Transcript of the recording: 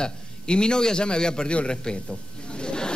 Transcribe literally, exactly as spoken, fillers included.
Y mi novia ya me había perdido el respeto.